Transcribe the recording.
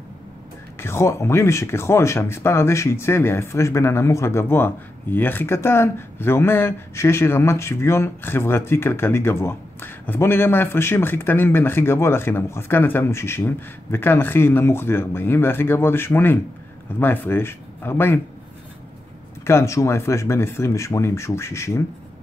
אומרים לי שככל שהמספר הזה שייצא לי, ההפרש בין הנמוך לגבוה, יהיה הכי קטן, זה אומר שיש לי רמת שוויון חברתי-כלכלי גבוה. אז בואו נראה מה ההפרשים הכי קטנים בין הכי גבוה להכי נמוך. אז כאן יצא לנו 60, וכאן הכי נמוך זה 40, והכי גבוה זה 80. אז מה ההפרש? 40. כאן שוב ההפרש בין 20 ל-80 שוב 60.